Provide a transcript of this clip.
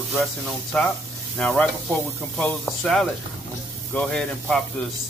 Dressing on top. Now, right before we compose the salad, go ahead and pop the